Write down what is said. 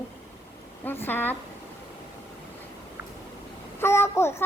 นะครับ ถ้าเรากดเข้า